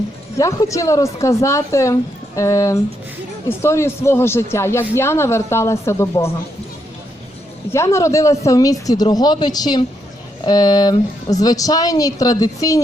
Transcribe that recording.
Я хотіла розказати історію свого життя, як я наверталася до Бога. Я народилася в місті Дрогобичі, в звичайній традиційній.